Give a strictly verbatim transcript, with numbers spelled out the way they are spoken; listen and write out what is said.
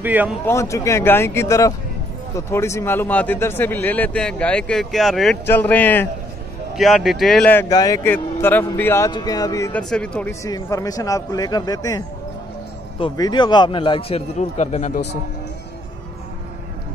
अभी हम पहुंच चुके हैं गाय की तरफ, तो थोड़ी सी मालूमात इधर से भी ले लेते हैं। गाय के क्या रेट चल रहे हैं, क्या डिटेल है। गाय के तरफ भी आ चुके हैं, अभी इधर से भी थोड़ी सी इंफॉर्मेशन आपको लेकर देते हैं। तो वीडियो का आपने लाइक शेयर ज़रूर कर देना दोस्तों।